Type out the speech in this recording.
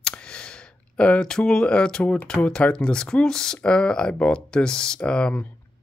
Tool to tighten the screws. I bought this.